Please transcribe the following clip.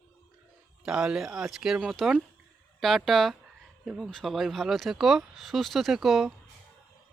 তাহলে আজকের মতন টাটা, এবং সবাই ভালো থেকো, সুস্থ থেকো।